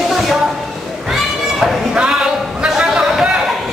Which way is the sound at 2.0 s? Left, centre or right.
Centre.